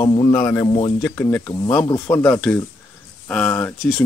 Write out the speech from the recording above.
Mun naa la ne moo njëkk nekk membre fondateur ci suñu.